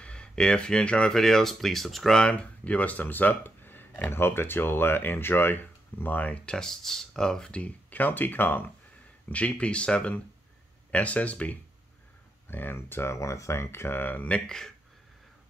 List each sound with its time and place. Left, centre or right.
0.0 s speech: centre
1.1 s speech: centre
7.6 s speech: left
9.3 s speech: left
12.4 s speech: left
13.2 s speech: left
14.4 s speech: centre